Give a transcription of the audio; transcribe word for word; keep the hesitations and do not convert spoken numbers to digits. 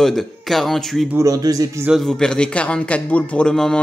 quarante-huit boules en deux épisodes, vous perdez quarante-quatre boules pour le moment.